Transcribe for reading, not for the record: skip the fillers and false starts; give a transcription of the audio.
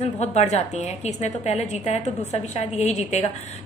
बहुत बढ़ जाती हैं कि इसने तो पहले जीता है तो दूसरा भी शायद यही जीतेगा।